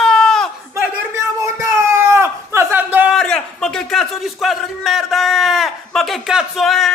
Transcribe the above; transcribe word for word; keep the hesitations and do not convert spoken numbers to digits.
Ma dormiamo no! Ma Sampdoria! Ma che cazzo di squadra di merda è? Ma che cazzo è?